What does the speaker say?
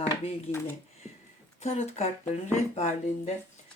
Bilgiyle tarot kartlarının rehberliğinde.